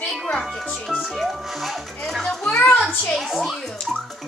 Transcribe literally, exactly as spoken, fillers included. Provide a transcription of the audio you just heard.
Big Rocket chase you. And the world chase you.